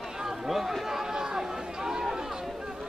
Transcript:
Dobro.